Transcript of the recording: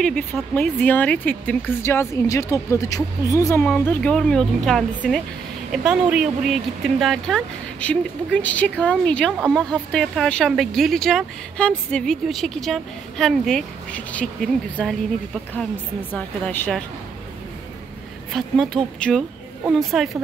Bir Fatma'yı ziyaret ettim. Kızcağız incir topladı. Çok uzun zamandır görmüyordum kendisini. Ben oraya buraya gittim derken şimdi bugün çiçek almayacağım ama haftaya perşembe geleceğim. Hem size video çekeceğim hem de şu çiçeklerin güzelliğine bir bakar mısınız arkadaşlar? Fatma Topçu. Onun sayfaları.